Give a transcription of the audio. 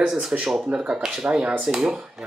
इसका शार्पनर का कचरा यहाँ से यूँ।